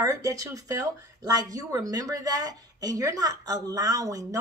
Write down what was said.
Hurt that you felt, like you remember that and you're not allowing.